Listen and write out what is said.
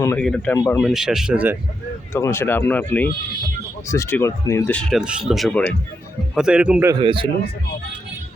নাকি এটা টেম্পারমেন্ট শেষ হয়ে যায়, তখন সেটা আপনা আপনি সৃষ্টিকর্তার নির্দেশে সেটা ধসে পড়ে। হয়তো এরকমটাই হয়েছিল।